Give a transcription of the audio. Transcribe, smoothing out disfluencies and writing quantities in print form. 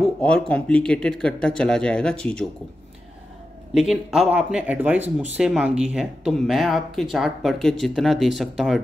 और कॉम्प्लिकेटेड करता चला जाएगा चीज़ों को। लेकिन अब आपने एडवाइस मुझसे मांगी है तो मैं आपके चार्ट पढ़ के जितना दे सकता हूँ।